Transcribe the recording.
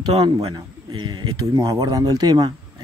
Bueno, estuvimos abordando el tema.